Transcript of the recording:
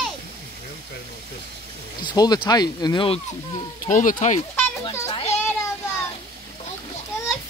Just hold it tight, and he'll hold it tight. I'm so scared of them. They look